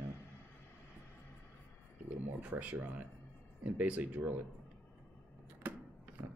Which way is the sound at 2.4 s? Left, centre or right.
Centre.